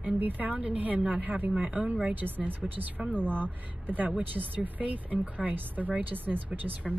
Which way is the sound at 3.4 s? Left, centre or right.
Right.